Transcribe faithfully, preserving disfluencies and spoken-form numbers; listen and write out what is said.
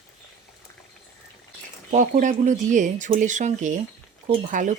পকোড়াগুলো দিয়ে ঝোলের সঙ্গে খুব ভালো।